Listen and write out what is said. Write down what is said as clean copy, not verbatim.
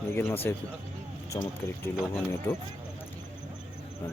মৃগেল মাছের খুব চমৎকার একটি লোভনীয় টোপ।